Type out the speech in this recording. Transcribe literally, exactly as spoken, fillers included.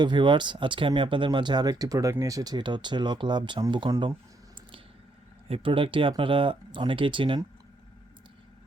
Viewers, আজকে আমি আপনাদের মাঝে আরও একটি প্রোডাক্ট নিয়ে এসেছি। এটা হচ্ছে লক লাভ জাম্বু কন্ডম। এই প্রোডাক্টটি আপনারা অনেকেই চিনেন।